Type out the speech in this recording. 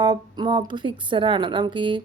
Mop ഫിക്സറാണ്. നമുക്ക് ഈ